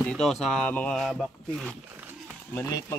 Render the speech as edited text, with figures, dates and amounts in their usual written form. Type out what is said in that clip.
Dito sa mga backfill. Maliit.